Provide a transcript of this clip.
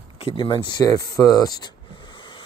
Keep your men safe first.